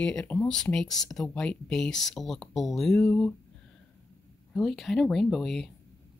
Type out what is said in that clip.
It almost makes the white base look blue. Really kind of rainbowy.